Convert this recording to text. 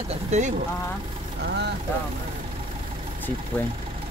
Así te digo. Ajá. Ah, Sí, pues.